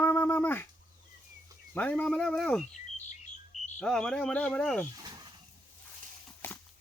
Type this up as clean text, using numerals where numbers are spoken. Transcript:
มา มา มา มา มานี่ มา มาเร็ว มาเร็ว เออ มาเร็ว มาเร็ว มาเร็ว